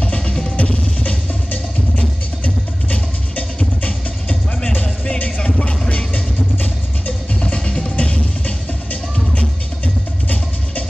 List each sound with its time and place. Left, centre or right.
0.0 s music: left
2.4 s music: left
5.6 s music: left
7.3 s music: left
10.2 s music: left